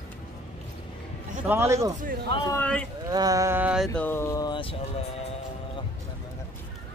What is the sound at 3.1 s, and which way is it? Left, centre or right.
Speech, centre.